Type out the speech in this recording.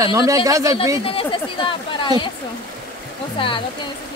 No me alcanza el No tiene necesidad para eso. O sea, no tiene necesidad.